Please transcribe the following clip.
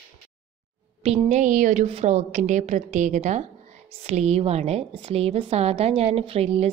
പിന്നെ ഈ ഒരു ഫ്രോക്കിന്റെ പ്രത്യേകത സ്ലീവാണ്. സ്ലീവ് സാധാ ഞാൻ ഫ്രില്ല്.